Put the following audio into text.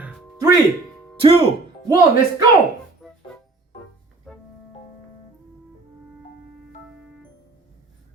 3, 2, 1, let's go!